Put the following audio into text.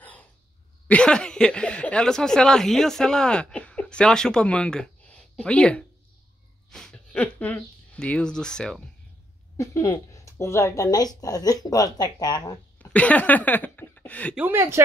Ela só se ela ri ou se ela chupa manga. Olha. Deus do céu. Os olhos tá na estrada, gosta da carro. E o medo de